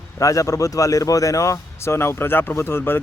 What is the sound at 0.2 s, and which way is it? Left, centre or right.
Speech, left.